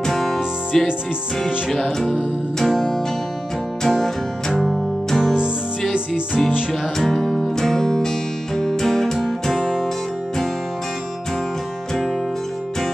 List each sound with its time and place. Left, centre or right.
0.0 s music: centre
5.9 s music: right
6.7 s music: centre